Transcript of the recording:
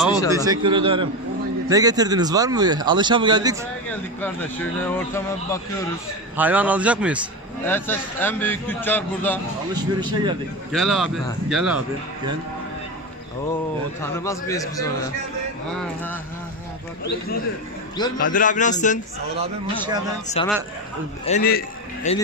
Sağ ol, İnşallah. teşekkür ederim. Ne getirdiniz, var mı? Alışa mı geldik? Nereye geldik kardeş? Şöyle ortama bakıyoruz. Hayvan alacak mıyız? Esas en büyük tüccar burada. Alışverişe geldik. Gel abi, gel abi, gel. Oo, tanımaz mıyız biz onu ya? Ha, bak. Kadir abi nasılsın? Sağ ol abim, hoş geldin. Sana en iyi.